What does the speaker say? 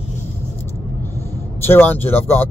200, I've got a